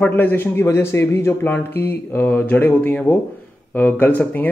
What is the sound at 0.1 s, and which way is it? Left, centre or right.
A man's voice, left.